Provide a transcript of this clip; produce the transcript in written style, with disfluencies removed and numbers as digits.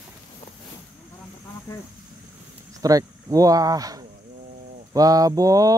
Strike. Wah. Babon.